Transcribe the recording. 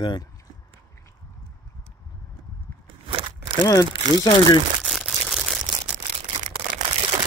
Then. Come on, who's hungry?